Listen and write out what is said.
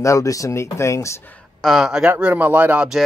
That'll do some neat things. I got rid of my light object.